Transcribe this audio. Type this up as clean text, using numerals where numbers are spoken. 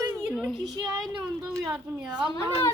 20 kişiyi aynı anda uyardım ya. Allah'ım.